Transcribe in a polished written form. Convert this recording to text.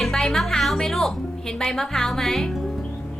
เห็นใบมะพร้าวไหมลูก เห็นใบมะพร้าวไหม